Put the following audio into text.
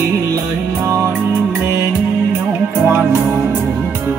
Lời nói mến nhau qua nụ cười.